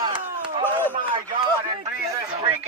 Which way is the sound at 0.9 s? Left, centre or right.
Centre.